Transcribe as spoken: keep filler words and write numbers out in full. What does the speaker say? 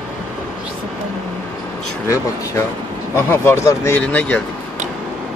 Şuraya bak ya. Aha, Vardar Nehri'ne geldik.